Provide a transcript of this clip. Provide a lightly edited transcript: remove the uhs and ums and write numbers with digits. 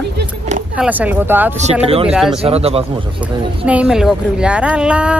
Χάλασα λίγο το outfit, αλλά δεν Εσύ κρυώνεις και με πειράζει. 40 βαθμούς, αυτό δεν είναι. Ναι, είμαι λίγο κρυουλιάρα, αλλά.